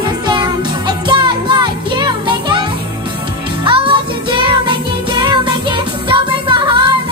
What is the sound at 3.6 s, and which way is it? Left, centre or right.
Music, right.